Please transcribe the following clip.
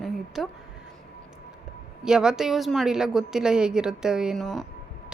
ಇತ್ತು. ಯಾವತ್ತೂ ಯೂಸ್ ಮಾಡಿಲ್ಲ, ಗೊತ್ತಿಲ್ಲ ಹೇಗಿರುತ್ತೆ ಏನು.